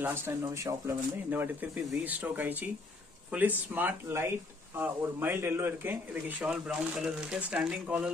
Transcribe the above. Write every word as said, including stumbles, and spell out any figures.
Last time நம்ம ஷாப்ல வந்து இந்த வாட்டி திருப்பி ரீஸ்டாக் ஆயிடுச்சு. Fully smart light ஒரு மைல்டு எல்லோ இருக்கு. இதுக்கு shawl brown colour இருக்கு. Standing collar.